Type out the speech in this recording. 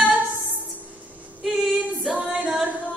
Fest in seiner.